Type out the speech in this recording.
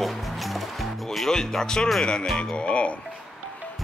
이거 이런 낙서를 해놨네 이거.